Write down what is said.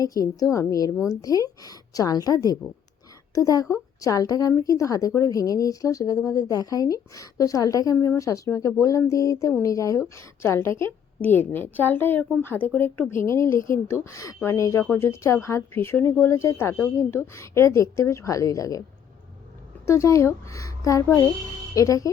কিন্তু আমি এর মধ্যে চালটা দেব। তো দেখো চালটাকে আমি কিন্তু হাতে করে ভেঙে নিয়েছিলাম, সেটা তোমাদের দেখাইনি। তো চালটাকে আমি আমার শাশুড়িমাকে বললাম দিয়ে দিতে, উনি যাই হোক চালটাকে দিয়ে দিলেন। চালটা এরকম হাতে করে একটু ভেঙে নিলে কিন্তু মানে যখন যদি ভাত ভীষণই গলে যায় তাতেও কিন্তু এটা দেখতে বেশ ভালোই লাগে। তো যাই হোক, তারপরে এটাকে।